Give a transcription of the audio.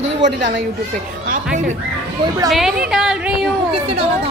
नहीं, वो नहीं डालना यूट्यूब पे। आप कोई भी मैं नहीं डाल रही हूँ। किससे डाला था?